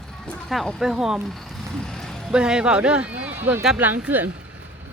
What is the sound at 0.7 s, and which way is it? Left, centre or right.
Speech, centre.